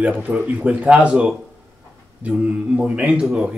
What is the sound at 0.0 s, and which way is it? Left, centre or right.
A man's voice, centre.